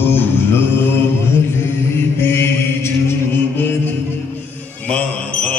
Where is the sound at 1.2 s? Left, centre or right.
Left.